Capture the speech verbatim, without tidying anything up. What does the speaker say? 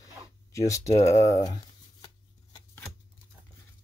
Just, uh,